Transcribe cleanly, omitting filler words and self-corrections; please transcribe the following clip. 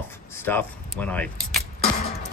Stuff when I